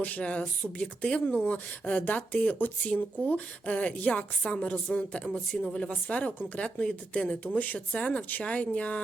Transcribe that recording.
Може суб'єктивно дати оцінку, як саме розвинута емоційно-вольова сфера у конкретної дитини, тому що це навчання.